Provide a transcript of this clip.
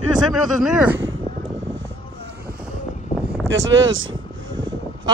He just hit me with his mirror. Yes, it is.